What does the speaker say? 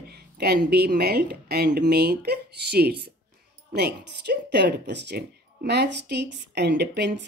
Can be melt and make sheets. Next, third question. Matchsticks and pencil.